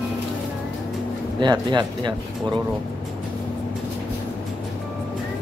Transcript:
Lihat, lihat, lihat. Pororo.